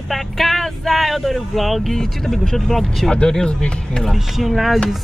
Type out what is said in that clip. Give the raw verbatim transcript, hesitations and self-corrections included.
Pra casa, eu adorei o vlog. Tio também gostou do vlog, tio? Adorei os bichinhos lá. Bichinhos lá.